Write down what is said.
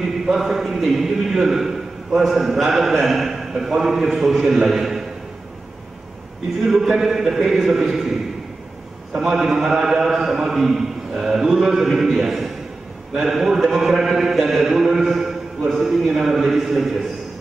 Perfecting the individual person rather than the quality of social life. If you look at the pages of history, some of the Maharajas, some of the rulers of India were more democratic than the rulers who are sitting in our legislatures.